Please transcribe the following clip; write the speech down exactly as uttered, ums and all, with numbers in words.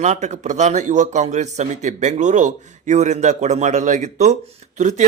ಕರ್ನಾಟಕ ಪ್ರಧಾನ ಯುವ ಕಾಂಗ್ರೆಸ್ ಸಮಿತಿ ಬೆಂಗಳೂರು ಇವರಿಂದ ಕೊಡಮಾಡಲಾಗಿತ್ತು. ತೃತೀಯ.